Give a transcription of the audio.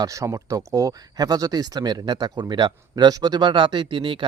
সমর্থক ও হেফাজতে ইসলামের নেতাকর্মীরা। বৃহস্পতিবার রাতেই তিনি।